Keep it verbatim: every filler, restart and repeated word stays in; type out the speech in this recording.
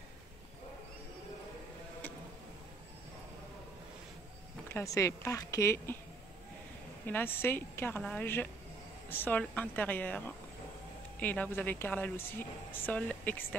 Donc là c'est parquet. Et là c'est carrelage sol intérieur. Et là vous avez carrelage aussi sol extérieur.